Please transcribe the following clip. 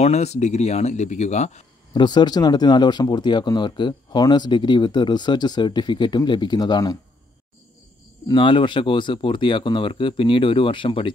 Honours ഡിഗ്രിയാണ് ലഭിക്കുക. Research നടത്തി 4 വർഷം പൂർത്തിയാക്കുന്നവർക്ക് honours degree with research സർട്ടിഫിക്കറ്റും ലഭിക്കുന്നതാണ്. 4 വർഷ കോഴ്സ് പൂർത്തിയാക്കുന്നവർക്ക് പിന്നീട് ഒരു വർഷം പഠിച്ച്.